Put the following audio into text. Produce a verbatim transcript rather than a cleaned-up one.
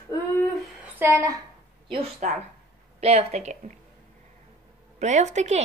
Sen just tän. Play of the game. Play of the game.